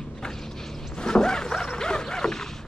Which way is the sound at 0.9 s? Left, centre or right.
Centre.